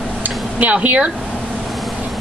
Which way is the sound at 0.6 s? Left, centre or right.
Right.